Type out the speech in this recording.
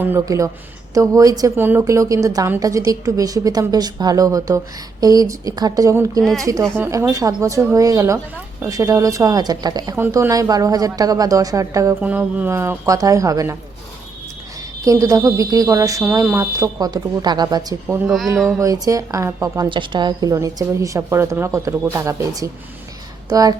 15 kilo তো হয়েছে, 15 kilo, কিন্তু দামটা যদি একটু বেশি পেতাম বেশ ভালো হতো। এই খাটটা যখন কিনেছি তখন, এখন 7 বছর হয়ে গেল, সেটা হলো 6000 টাকা। এখন তো নাই 12,000 টাকা বা 10,000 টাকা কোনো কথাই হবে না। কিন্তু দেখো বিক্রি করার সময় মাত্র কতটুকু টাকা পাচ্ছি, 15 কিলো হয়েছে আর 50 টাকা কিলো নিচ্ছে। এবার হিসাব করো তোমরা কতটুকু টাকা পেয়েছি। তো আর।